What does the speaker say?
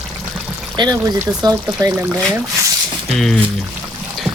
এটা বুঝি তো চলতে পাই না ভাইয়া। হুম।